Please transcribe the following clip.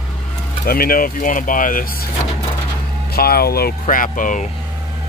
Let me know if you want to buy this pile o' crapo.